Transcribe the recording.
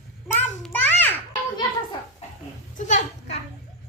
હું બેઠો છો. સુધર.